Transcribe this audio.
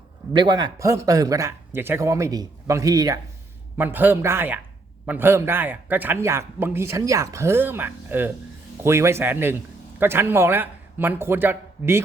เรียกว่าไงเพิ่มเติมก็ได้อย่าใช้คำว่าไม่ดี บางทีเนี่ย มันเพิ่มได้อะมันเพิ่มได้อะก็ฉันอยากบางทีฉันอยากเพิ่มอะเออคุยไว้100,000ก็ฉันมองแล้ว มันควรจะดี